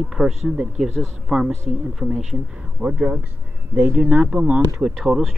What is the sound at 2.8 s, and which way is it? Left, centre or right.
Speech, centre.